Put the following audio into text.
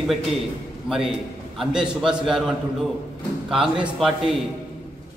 పెట్టి మరి అందే సుభాష్ గారు అంటుండు, కాంగ్రెస్ పార్టీ.